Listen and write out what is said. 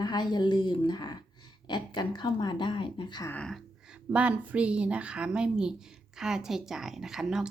นะคะ อย่าลืมนะคะ add กันเข้ามาได้นะคะ บ้านฟรีนะคะไม่มีค่าใช้จ่ายนะคะนอก